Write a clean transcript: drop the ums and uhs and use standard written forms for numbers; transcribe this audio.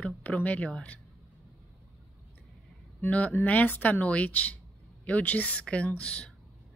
Para o melhor. No, nesta noite eu descanso.